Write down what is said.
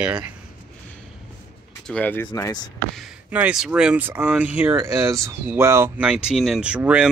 There. Do have these nice rims on here as well. 19-inch rims.